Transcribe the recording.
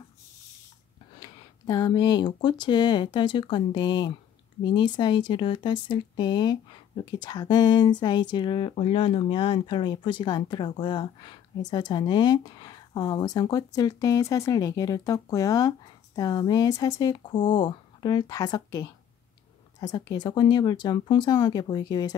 그 다음에 이 꽃을 떠줄 건데 미니 사이즈로 떴을 때 이렇게 작은 사이즈를 올려놓으면 별로 예쁘지가 않더라고요. 그래서 저는 우선 꽃 뜰 때 사슬 4개를 떴고요. 그 다음에 사슬코를 5개, 5개에서 꽃잎을 좀 풍성하게 보이기 위해서.